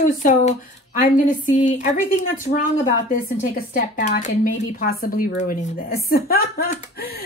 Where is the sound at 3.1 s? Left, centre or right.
Left.